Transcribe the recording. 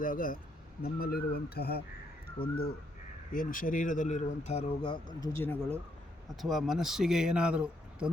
ನಮ್ಮಲ್ಲಿರುವಂತಹ ಒಂದು ಏನು ಶರೀರದಲ್ಲಿರುವಂಥ ರೋಗ ರುಜಿನಗಳು ಅಥವಾ ಮನಸ್ಸಿಗೆ ಏನಾದರೂ.